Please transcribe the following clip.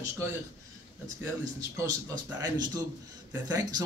שכוח, ר' צבי אלי' איז נישט פשוט, לאזט מיר אריין אין שטוב, Thank you so.